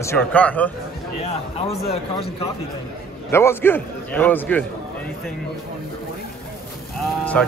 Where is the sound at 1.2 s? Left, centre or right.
Centre.